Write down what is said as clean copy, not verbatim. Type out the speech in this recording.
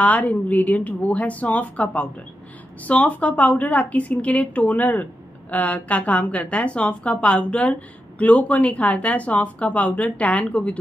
Ingredient वो है सौंफ का पाउडर। सौंफ का पाउडर आपकी स्किन के लिए टोनर का काम करता है। सौंफ का पाउडर ग्लो को निखारता है। सौंफ का पाउडर टैन को भी।